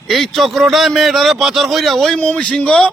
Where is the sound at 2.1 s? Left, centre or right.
Centre.